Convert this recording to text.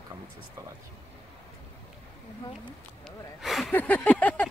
Kam cestovať. Dobre.